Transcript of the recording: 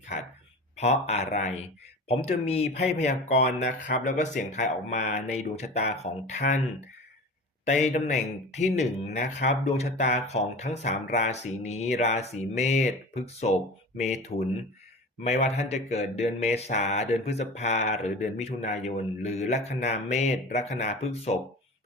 ขัด เพราะอะไร ผมจะมีไพ่พยากรณ์นะครับ แล้วก็เสี่ยงทายออกมาในดวงชะตาของท่าน ในตำแหน่งที่1นะครับ ดวงชะตาของทั้ง3ราศีนี้ ราศีเมษพฤษภเมถุน ไม่ว่าท่านจะเกิดเดือนเมษาเดือนพฤษภาหรือเดือนมิถุนายน หรือลัคนาเมษลัคนาพฤษภ